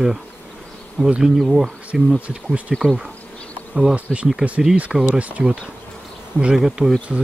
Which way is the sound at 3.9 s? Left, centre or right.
Right.